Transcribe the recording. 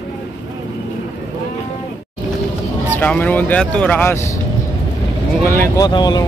ট্রামের মধ্যে এত রাশ, মোবাইল নিয়ে কথা বলার।